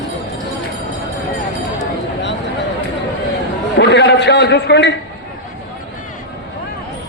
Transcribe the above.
పూర్తిగా టచ్ కావాలి చూసుకోండి.